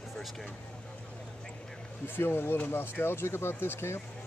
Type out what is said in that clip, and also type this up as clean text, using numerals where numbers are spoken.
The first game. You feel a little nostalgic about this camp?